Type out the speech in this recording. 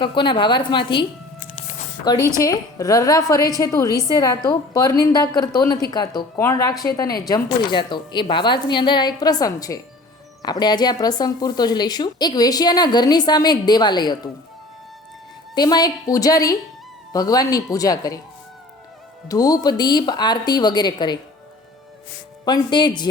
કક્કોના ભાવાર્થમાંથી કડી છે, રર્રા ફરે છે તું રીસે રાતો, પરનિંદા કરતો નથી કાતો, કોણ રાખશે તને જમપુરી જાતો. એ ભાવાર્થની અંદર આ એક પ્રસંગ છે. આપણે આજે આ પ્રસંગ પૂરતો જ લઈશું. એક વેશ્યાના ઘરની સામે એક દેવાલય હતું. તેમાં એક પૂજારી ભગવાનની પૂજા કરે, ધૂપ, દીપ, આરતી વગેરે કરે, પણ તે